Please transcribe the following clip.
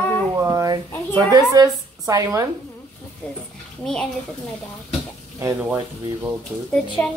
Everyone. And So this is Simon. This is me and this is my dad. And what we will do The today.